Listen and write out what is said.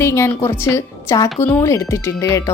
ഞാൻ കുറച്ച് ചാക്കുനൂലെടുത്തിട്ടുണ്ട് കേട്ടോ.